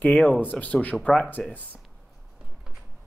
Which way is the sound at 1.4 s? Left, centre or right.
Centre.